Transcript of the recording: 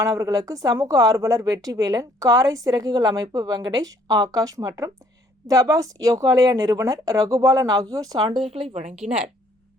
மாணவர்களுக்கு சமூக ஆர்வலர் வெற்றிவேலன், காரை சிறகுகள் அமைப்பு வெங்கடேஷ், ஆகாஷ் மற்றும் தபாஸ் யோகாலயா நிறுவனர் ரகுபாலன் ஆகியோர் சான்றிதழ்களை வழங்கினர்.